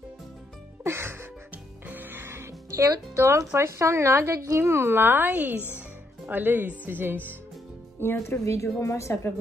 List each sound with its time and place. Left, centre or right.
0.8 s music: right
3.2 s a woman's voice: right
8.0 s a woman's voice: left